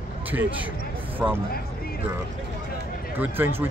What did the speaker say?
Teach from the good things we